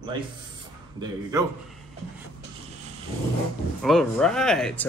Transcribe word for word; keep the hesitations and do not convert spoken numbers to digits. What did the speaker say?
Knife. There you go. All right.